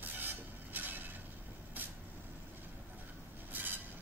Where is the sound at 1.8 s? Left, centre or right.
Right.